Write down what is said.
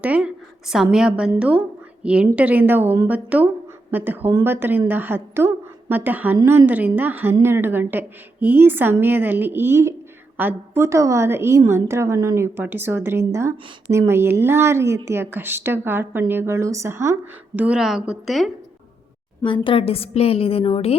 ಸಮಯ ಬಂದು 8ರಿಂದ 9 ಮತ್ತು 9ರಿಂದ 10 ಮತ್ತು 11ರಿಂದ 12 ಗಂಟೆ. ಈ ಸಮಯದಲ್ಲಿ ಈ ಅದ್ಭುತವಾದ ಈ ಮಂತ್ರವನ್ನು ನೀವು ಪಠಿಸೋದ್ರಿಂದ ನಿಮ್ಮ ಎಲ್ಲ ರೀತಿಯ ಕಷ್ಟ ಕಾರ್ಪಣ್ಯಗಳು ಸಹ ದೂರ ಆಗುತ್ತೆ. ಮಂತ್ರ ಡಿಸ್ಪ್ಲೇಯಲ್ಲಿದೆ ನೋಡಿ.